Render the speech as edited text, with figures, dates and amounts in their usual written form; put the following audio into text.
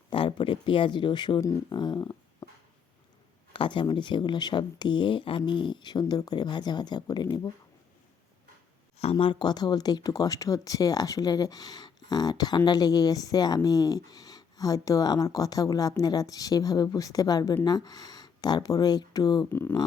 তারপরে পেঁয়াজ, রসুন, কাঁচামরিচ এগুলো সব দিয়ে আমি সুন্দর করে ভাজা ভাজা করে নেব। আমার কথা বলতে একটু কষ্ট হচ্ছে, আসলে ঠান্ডা লেগে গেছে। আমি হয়তো আমার কথাগুলো আপনারা সেভাবে বুঝতে পারবেন না, তারপরও একটু।